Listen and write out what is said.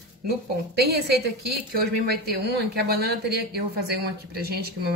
No ponto. Tem receita aqui, que hoje mesmo vai ter uma, que a banana teria... Eu vou fazer uma aqui pra gente, que o meu